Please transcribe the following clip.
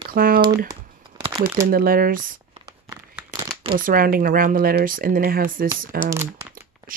Cloud within the letters, or surrounding around the letters, and then it has this.